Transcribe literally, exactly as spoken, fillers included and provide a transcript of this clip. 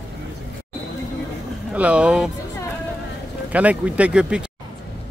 Hello. Can I we take a picture?